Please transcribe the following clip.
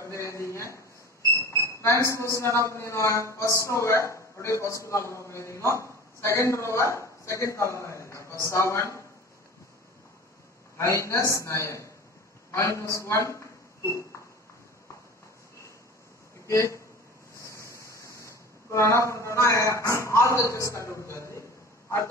வந்து எழுதிங்க. டிரான்ஸ்போஸ் என்ன பண்ணிடலாம்? ஃபர்ஸ்ட் ரோவை அப்படியே ஃபர்ஸ்ட் காலம் எழுதிக்கணும், செகண்ட் ரோவை செகண்ட் காலம் எழுதிக்கணும். இப்போ 7 -9 -1 2. ஓகே, இப்போ நான் என்ன பண்றேன்னா ஆர்ஹெச்எஸ் கண்டுபிடிச்சாச்சு. அடுத்து.